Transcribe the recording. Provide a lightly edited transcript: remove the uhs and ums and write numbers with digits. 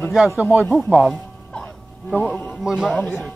Dat is juist een mooi boek, man. Dan moet je maar...